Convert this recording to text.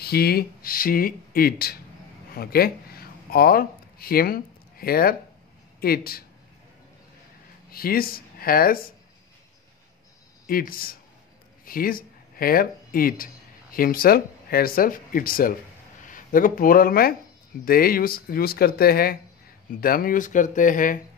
He, she, it, okay, और him, her, it, his, has, its, his, her, it, himself, herself, itself. देखो plural में they use करते हैं, दम use करते हैं।